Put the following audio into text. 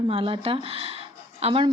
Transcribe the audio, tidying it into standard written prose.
মালাটা। আমার।